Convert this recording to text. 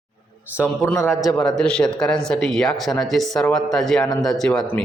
संपूर्ण राज्यभरातील शेतकऱ्यांसाठी या क्षणाची सर्वात ताजी आनंदाची बातमी.